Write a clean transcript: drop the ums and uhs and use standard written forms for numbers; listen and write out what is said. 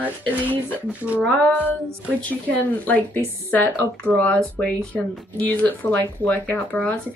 These bras, which you can, like this set of bras where you can use it for like workout bras if